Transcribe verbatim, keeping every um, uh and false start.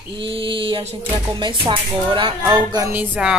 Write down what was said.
E a gente vai começar agora a organizar.